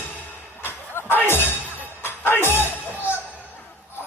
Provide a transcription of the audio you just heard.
ไอ้